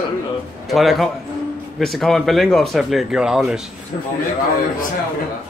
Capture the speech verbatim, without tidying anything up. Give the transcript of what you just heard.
Tror jeg, der kommer, hvis der kommer en Berlingo op, så bliver jeg gjort afløs.